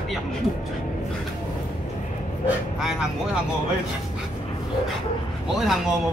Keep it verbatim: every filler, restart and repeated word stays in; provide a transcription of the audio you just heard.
Hai thằng, mỗi thằng ngồi bên, mỗi thằng ngồi một.